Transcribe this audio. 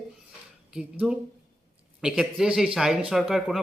কিন্তু এক্ষেত্রে সেই শাহিন সরকার কোনো